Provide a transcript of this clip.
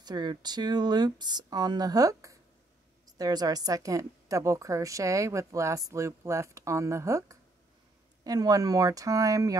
Through 2 loops on the hook. There's our second double crochet with last loop left on the hook. And one more time,